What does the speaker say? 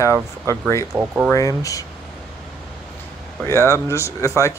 Have a great vocal range. But yeah, I'm just, if I